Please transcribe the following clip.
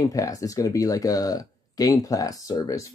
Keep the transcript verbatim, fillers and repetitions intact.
Pass. It's gonna be like a Game Pass service.